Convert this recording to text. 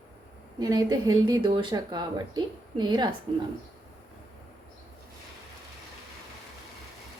నేనైతే హెల్దీ దోశ కాబట్టి నెయ్యి రాసుకున్నాను.